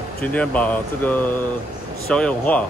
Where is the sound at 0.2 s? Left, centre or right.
Centre.